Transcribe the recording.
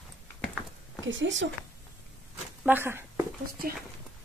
¿Qué es eso? Baja. Hostia.